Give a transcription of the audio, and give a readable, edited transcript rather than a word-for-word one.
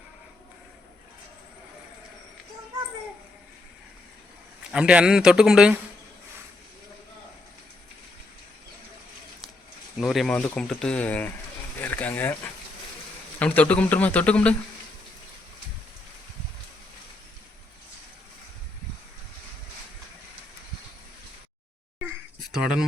அப்படி அண்ணன் தொட்டு கும்பிடு. நூரியம்மா வந்து கும்பிட்டுட்டு இருக்காங்க. அப்படி தொட்டு கும்பிட்டுருமா, தொட்டு கும்பிடு. தொடணும்.